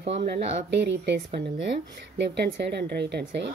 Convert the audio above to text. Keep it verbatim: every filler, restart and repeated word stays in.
ஃபார்முலாவில் அப்படியே ரீப்ளேஸ் பண்ணுங்கள், left hand side and right hand side.